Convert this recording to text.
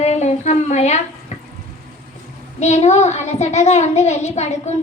అమ్మయ్య. నేను అలసటగా ఉంది, వెళ్ళి పడుకుంటాను.